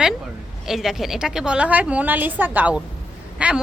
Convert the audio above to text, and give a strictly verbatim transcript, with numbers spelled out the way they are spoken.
এই দেখেন, এটাকে বলা হয় Mona Lisa gown. হ্যাঁ।